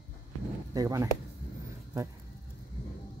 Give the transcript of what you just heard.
Đây các bạn này. Đấy.